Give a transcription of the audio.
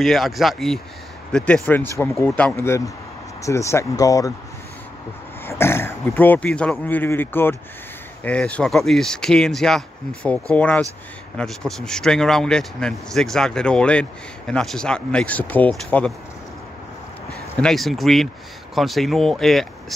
You exactly the difference when we go down to the second garden. We broad beans are looking really, really good. So I got these canes here in four corners, and I just put some string around it and then zigzagged it all in, and that's just acting like support for them. They're nice and green. Can't see no